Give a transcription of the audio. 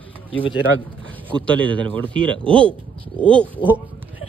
ये बेचारा कुत्ता ले जाते हैं पकड़ फिर। ओ ओ ओ।